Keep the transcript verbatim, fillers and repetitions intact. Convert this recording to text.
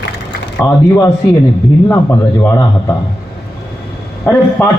આદિવાસી અને ભીલના પણ રજવાડા હતા. અરે.